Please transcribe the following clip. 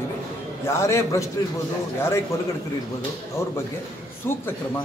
ಯಾರೇ ಭ್ರಷ್ಟರು ಇರ್ಬೋದು, ಯಾರೇ ಕೊಲೆಗಡುಕರು ಇರ್ಬೋದು, ಅವ್ರ ಬಗ್ಗೆ ಸೂಕ್ತ ಕ್ರಮ.